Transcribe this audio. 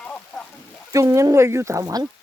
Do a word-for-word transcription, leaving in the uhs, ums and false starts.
จงเงินไว้อยู่สามพัน